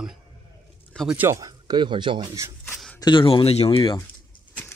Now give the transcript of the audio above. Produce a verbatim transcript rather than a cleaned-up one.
它会叫唤，隔一会儿叫唤一声。这就是我们的盈玉啊。